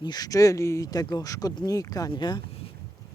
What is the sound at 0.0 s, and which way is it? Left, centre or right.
Speech, left.